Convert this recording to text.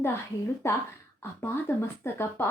ಹೇಳುತ್ತಾ ಅಪಾದ ಮಸ್ತಕ.